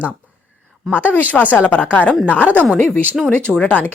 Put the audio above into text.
మత విశ్వాసాల ప్రకారం నారదముని విష్ణువుని చూడటానికి.